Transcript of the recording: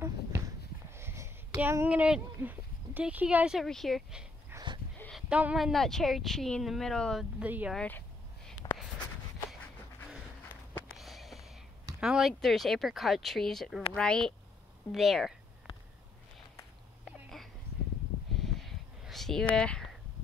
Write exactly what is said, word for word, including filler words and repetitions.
Yeah, I'm gonna take you guys over here. Don't mind that cherry tree in the middle of the yard. I like there's apricot trees right there. See where?